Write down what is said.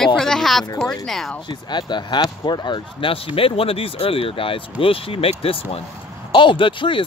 For the half court now. She's at the half court arch. Now, she made one of these earlier, guys. Will she make this one? Oh, the tree is